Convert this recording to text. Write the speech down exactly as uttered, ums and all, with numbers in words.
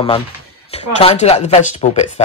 On, Mum. Right. Try and do like the vegetable bits first.